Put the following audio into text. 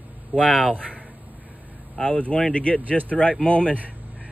Wow. I was wanting to get just the right moment.